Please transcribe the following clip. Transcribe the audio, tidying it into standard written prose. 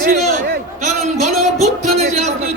ছিল, কারণ গণ অভ্যুত্থানে যে রাজনৈতিক।